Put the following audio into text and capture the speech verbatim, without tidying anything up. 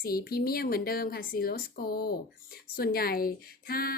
สีพรีเมียมเหมือนเดิมค่ะสี rose gold ส่วนใหญ่ถ้า